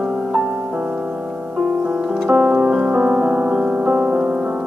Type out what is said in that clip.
(no speech)